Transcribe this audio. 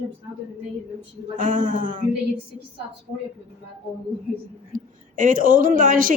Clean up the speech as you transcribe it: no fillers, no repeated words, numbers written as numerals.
Sınav dönemine girdim. Şimdi vakit Aa. Günde 7-8 saat spor yapıyordum ben o uygulama yüzünden. Evet, oğlum da aynı.